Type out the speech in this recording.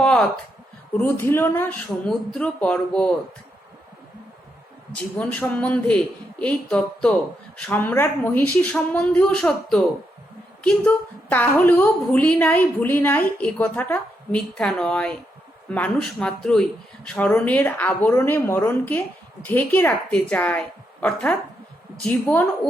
পথ রুধিল না সমুদ্র পর্বত। জীবন সম্বন্ধে এই তত্ত্ব সম্রাট মহিষী সম্বন্ধেও সত্য, কিন্তু তাহলেও ভুলি নাই ভুলি নাই এ কথাটা মিথ্যা নয়। মানুষ মাত্রই স্মরণের আবরণে মরণকে ঢেকে রাখতে চায়, অর্থাৎ জীবন।